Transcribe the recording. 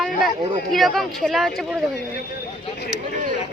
কীরকম খেলা হচ্ছে পুরো দেখা যাবে।